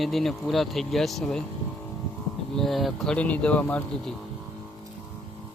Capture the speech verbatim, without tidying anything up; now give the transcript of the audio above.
મેદીને પૂરા થઈ ગયા છે ભાઈ, એટલે ખડની દવા મારી દીધી.